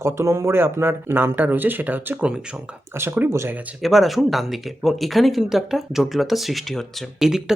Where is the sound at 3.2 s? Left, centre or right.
Right.